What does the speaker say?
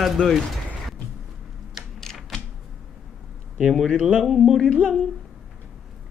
Doido. Quem é Murilão? Murilão.